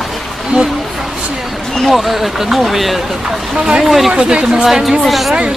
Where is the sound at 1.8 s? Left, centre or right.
Centre.